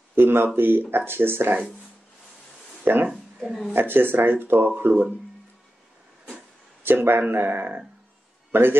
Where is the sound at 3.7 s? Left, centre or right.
Right.